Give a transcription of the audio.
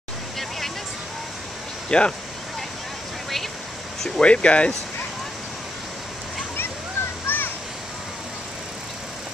Get behind us? Yeah. Okay. Should we wave? Wave, guys.